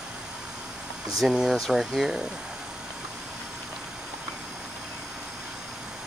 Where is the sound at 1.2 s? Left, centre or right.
Centre.